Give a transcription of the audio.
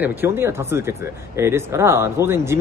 でも基本的には多数決、ですから、当然自